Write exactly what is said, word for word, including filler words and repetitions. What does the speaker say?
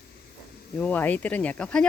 요 아이들은 약간 환형.